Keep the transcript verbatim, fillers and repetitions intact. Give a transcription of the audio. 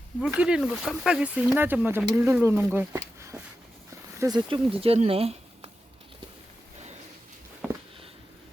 물 기르는 거 깜빡했어. 일어나자마자 물 누르는 걸. 그래서 좀 늦었네.